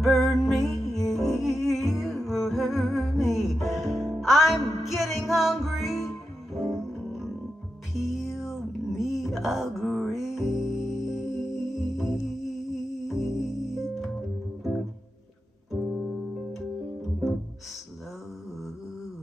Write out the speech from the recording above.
Burn me, you hurt me. I'm getting hungry. Peel me a grape. Slow.